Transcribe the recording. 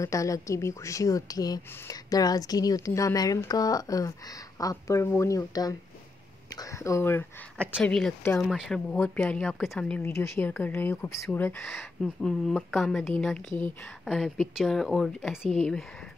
ताला की भी खुशी होती है, नाराज़गी नहीं होती, नामहरम का आप पर वो नहीं होता और अच्छा भी लगता है। और माशाअल्लाह बहुत प्यारी आपके सामने वीडियो शेयर कर रही हूँ, खूबसूरत मक्का मदीना की पिक्चर और ऐसी।